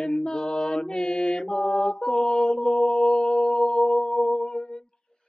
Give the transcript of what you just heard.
In the name of the Lord.